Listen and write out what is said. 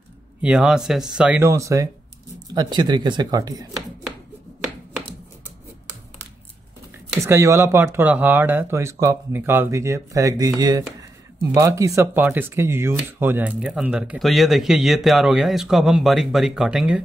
यहाँ से साइडों से अच्छी तरीके से काटिए। इसका ये वाला पार्ट थोड़ा हार्ड है तो इसको आप निकाल दीजिए, फेंक दीजिए, बाकी सब पार्ट इसके यूज हो जाएंगे अंदर के। तो ये देखिए ये तैयार हो गया। इसको अब हम बारीक बारीक काटेंगे।